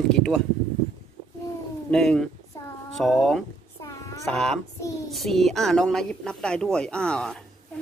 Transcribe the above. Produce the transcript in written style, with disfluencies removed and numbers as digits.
กี่ตัว หนึ่ง สอง สาม สี่ น้องนายิบนับได้ด้วย